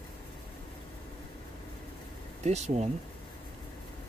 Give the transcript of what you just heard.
This one.